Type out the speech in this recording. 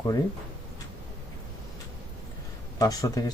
করি 500 থেকে।